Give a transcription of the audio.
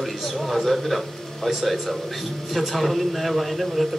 50 հազար դրամ։ Այս է ցավալին։ Ցավալին նաև այն է, որ հետո։